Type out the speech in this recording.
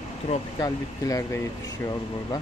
Tropikal bitkiler de yetişiyor burada.